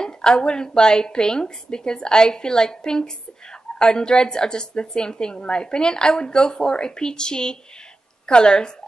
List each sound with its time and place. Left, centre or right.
0.0 s a woman's voice: centre